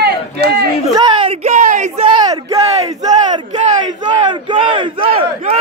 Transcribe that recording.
Zer, gejzer, gejzer, gejzer, gejzer!